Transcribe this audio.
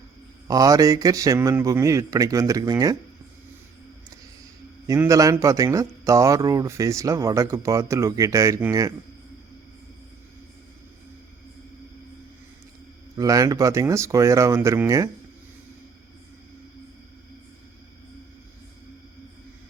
6 acre செம்மண் பூமி விற்பனைக்கு வந்திருக்குதுங்க. இந்த லேண்ட் பார்த்தீங்கன்னா தார் ரோடு ஃபேஸில் வடக்கு பார்த்து லொக்கேட் ஆகிருக்குங்க. லேண்டு பார்த்தீங்கன்னா ஸ்கொயராக வந்துருங்க.